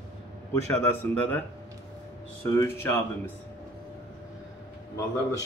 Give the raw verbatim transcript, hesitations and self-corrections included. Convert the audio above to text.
Kuşadası'nda da Söğüşçü abimiz. Mallar da.